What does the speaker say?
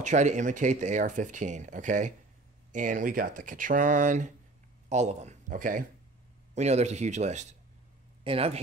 Try to imitate the AR-15, okay? And we got the Katran, all of them, okay? We know there's a huge list. And I've